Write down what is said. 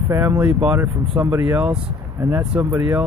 Family bought it from somebody else, and that somebody else.